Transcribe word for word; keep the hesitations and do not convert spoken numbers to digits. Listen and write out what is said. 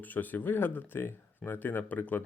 Щось і вигадати, знайти, наприклад,